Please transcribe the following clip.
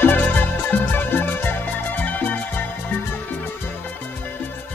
(no speech)